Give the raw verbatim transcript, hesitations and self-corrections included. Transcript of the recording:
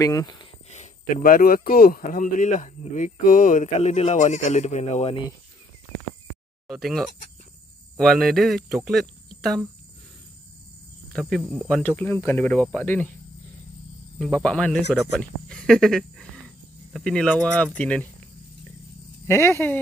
Kambing terbaru aku. Alhamdulillah, dua ekor. Color dia lawa ni, color dia paling lawa ni. Kalau tengok warna dia coklat hitam. Tapi warna coklat bukan daripada bapak dia ni. Ni bapak mana kau dapat ni? Tapi ni lawa betina ni. Hehe.